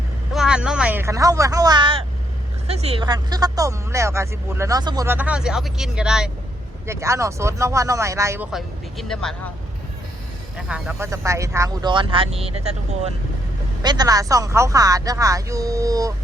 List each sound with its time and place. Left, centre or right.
0.3 s speech: centre
10.7 s speech: centre